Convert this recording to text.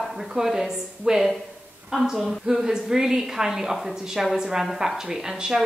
Recorders with Anton, who has really kindly offered to show us around the factory and show